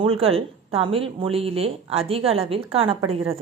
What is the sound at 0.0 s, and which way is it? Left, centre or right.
A woman's voice, right.